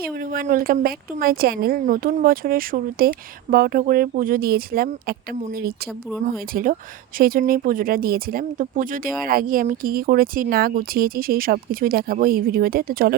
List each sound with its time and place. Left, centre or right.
0.0 s speech: right